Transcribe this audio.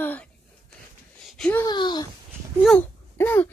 No, no.